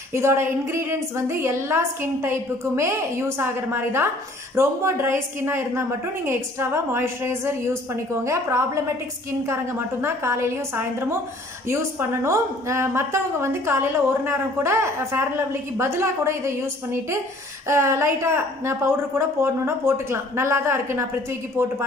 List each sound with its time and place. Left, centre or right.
0.1 s a woman's voice: right